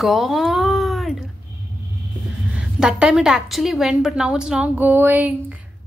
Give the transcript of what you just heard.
God. That time it actually went, but now it's not going.